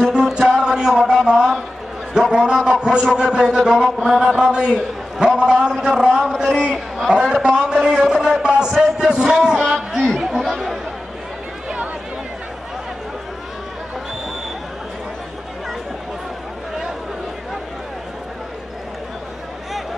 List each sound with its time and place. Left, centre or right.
0.1 s music: centre
2.1 s a sound: centre
3.1 s a man's voice: centre